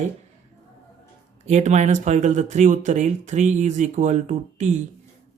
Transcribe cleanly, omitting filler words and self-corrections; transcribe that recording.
8 minus 5 केलं तर 3 उत्तर येईल. 3 is equal to T.